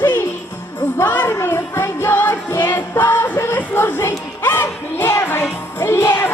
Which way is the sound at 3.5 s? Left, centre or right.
Left.